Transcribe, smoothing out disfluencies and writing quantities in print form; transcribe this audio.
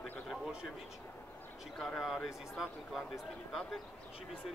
De către bolșevici și care a rezistat în clandestinitate și biserica.